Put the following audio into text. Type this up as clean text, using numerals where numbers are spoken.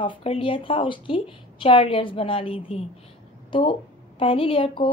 Half कर लिया था और उसकी 4 लेयर्स बना ली थी। तो पहली लेयर को